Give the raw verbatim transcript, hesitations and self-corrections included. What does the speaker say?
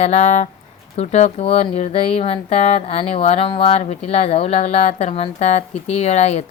त्याला तुटक व निर्दयी म्हणतात आणि वारंवार भेटीला जाऊ लागला तर म्हणतात, किती वेळा येतो.